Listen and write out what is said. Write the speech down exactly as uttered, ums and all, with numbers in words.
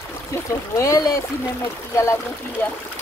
Si eso duele, si me metía la agujilla.